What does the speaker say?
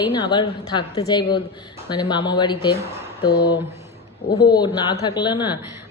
না আবার থাকতে চাইবো মানে মামা বাড়িতে, তো ও না থাকলে না।